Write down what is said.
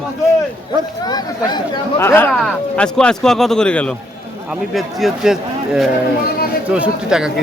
আজ কোয়া কত করে গেল? আমি বেচছি হচ্ছে 64 টাকা।